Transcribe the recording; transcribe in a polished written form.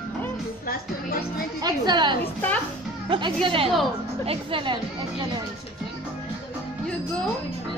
2 plus 2 equals 22. Excellent. Stop. Excellent. Go. Excellent. Excellent. You go.